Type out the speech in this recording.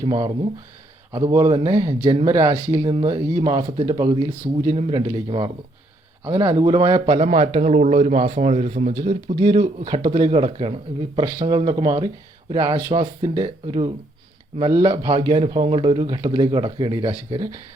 മാറുന്നു. അതുപോലെ തന്നെ ജന്മരാശിയിൽ നിന്ന് ഈ മാസത്തിന്റെ പകുതിയിൽ സൂര്യനും രണ്ടിലേക്ക് മാറുന്നു. അങ്ങനെ അനുകൂലമായ പല മാറ്റങ്ങളുള്ള ഒരു മാസമാണ് ഇവരെ സംബന്ധിച്ചിട്ട്. ഒരു പുതിയൊരു ഘട്ടത്തിലേക്ക് കടക്കുകയാണ്. ഈ പ്രശ്നങ്ങളിൽ നിന്നൊക്കെ മാറി ഒരു ആശ്വാസത്തിന്റെ ഒരു നല്ല ഭാഗ്യാനുഭവങ്ങളുടെ ഒരു ഘട്ടത്തിലേക്ക് കടക്കുകയാണ് ഈ രാശിക്കാർ.